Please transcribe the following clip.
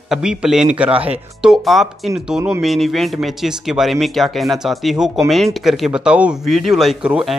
अभी प्लान करा है। तो आप इन दोनों main event matches के बारे में क्या कहना चाहते हो, कमेंट करके बताओ। वीडियो लाइक करो।